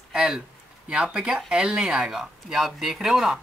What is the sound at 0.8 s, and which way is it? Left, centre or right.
Speech, centre.